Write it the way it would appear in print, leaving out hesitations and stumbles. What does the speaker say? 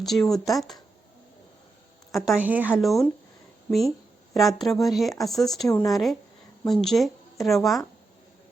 जीव होतात. आता हे हलवून मी रात्रभर हे असंच ठेवणार आहे, म्हणजे रवा.